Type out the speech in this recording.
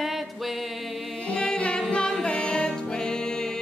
Betway. Betway.